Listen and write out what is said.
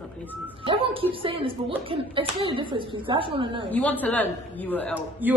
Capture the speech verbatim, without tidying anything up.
Places. Everyone keeps saying this, but what can explain the difference, please? I just want to know. You want to learn U L. U.